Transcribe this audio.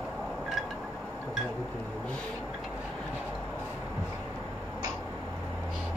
What happened to you?